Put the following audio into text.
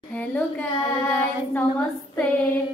Hello guys, नमस्ते।